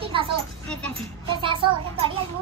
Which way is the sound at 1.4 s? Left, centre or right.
Centre.